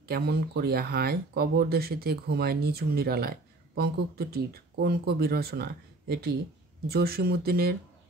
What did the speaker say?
কেমন করিয়া হায়, কবর দেশেতে ঘুমায় নিঝুম নিরালায়। পঙ্ক্তিটির কোন কবির রচনা? এটি জসীমউদ্দীনের।